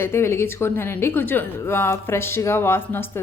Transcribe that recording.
అయితే వెలిగించుకుంటున్నానండి. కొంచెం ఫ్రెష్గా వాసన వస్తుంది.